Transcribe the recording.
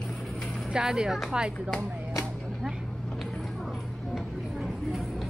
家里的筷子都没有了。来。